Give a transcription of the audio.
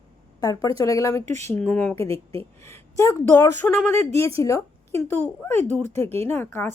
তারপরে চলে গেলাম একটু সিংহ মামাকে দেখতে। যাই হোক, দর্শন আমাদের দিয়েছিল, কিন্তু ওই দূর থেকেই না, কাছ।